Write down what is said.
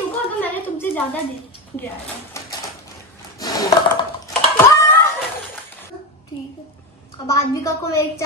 अगर मैंने तुमसे ज्यादा दे गया है। ठीक है, अब आद्विका को मैं एक।